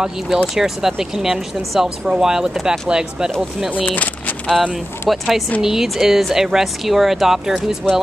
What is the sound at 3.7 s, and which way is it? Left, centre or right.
Vehicle, left.